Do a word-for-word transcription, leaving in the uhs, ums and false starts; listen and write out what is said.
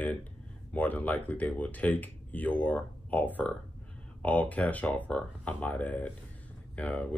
More than likely they will take your offer, all cash offer, I might add. Uh,